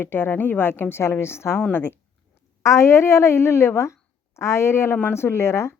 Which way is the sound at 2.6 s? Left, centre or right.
Left.